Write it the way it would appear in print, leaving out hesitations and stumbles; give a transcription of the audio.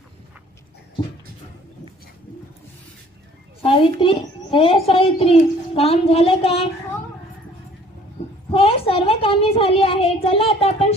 सावित्री, हे सावित्री, काम झालं का? हो, सर्व कामे झाली आहे. चला आता आपण.